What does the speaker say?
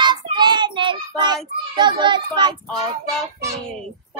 Finished fight the good fight of the faith.